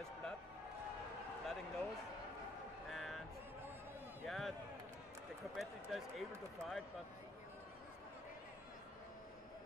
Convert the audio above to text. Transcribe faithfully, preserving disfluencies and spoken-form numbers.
Has blood, blooding nose, and yeah, the competitor is able to fight, but.